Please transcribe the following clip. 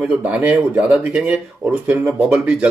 में जो दाने हैं वो ज़्यादा दिखेंगे और उस फिल्म में बबल भी जल्दी।